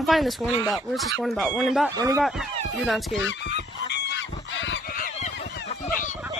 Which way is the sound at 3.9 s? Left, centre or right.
Left.